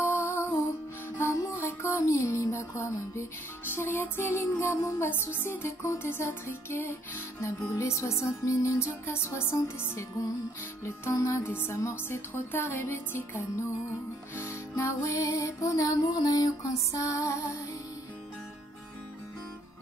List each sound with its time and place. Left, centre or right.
0.0 s music: left
16.1 s music: left